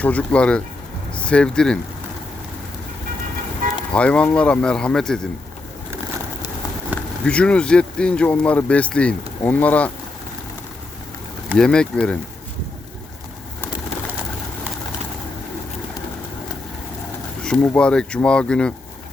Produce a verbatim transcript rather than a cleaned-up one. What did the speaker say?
Çocukları sevdirin. Hayvanlara merhamet edin. Gücünüz yettiğince onları besleyin. Onlara yemek verin. Şu mübarek cuma günü.